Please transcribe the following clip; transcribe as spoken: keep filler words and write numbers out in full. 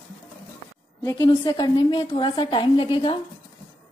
लेकिन उसे करने में थोड़ा सा टाइम लगेगा।